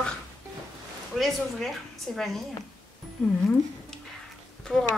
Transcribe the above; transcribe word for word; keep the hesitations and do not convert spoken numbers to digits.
Les ouvrir, ces vanilles. Mmh. Pour